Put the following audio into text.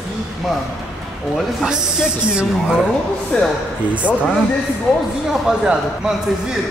Mano, olha esse jet ski aqui, irmão do céu. Esse eu tenho um desse igualzinho, rapaziada. Mano, vocês viram?